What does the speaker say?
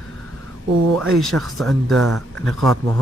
وأي شخص عنده نقاط مهمة.